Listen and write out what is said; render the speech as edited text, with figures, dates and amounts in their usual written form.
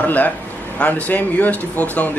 வரல. And same USD ஃபோக்ஸ் தான் வந்து.